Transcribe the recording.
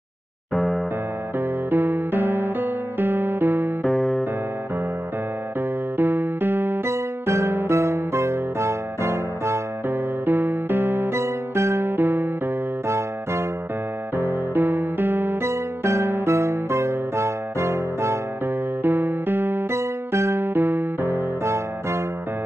(no speech)